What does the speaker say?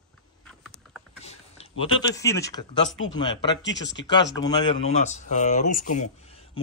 Вот эта финочка, доступная практически каждому, наверное, у нас русскому.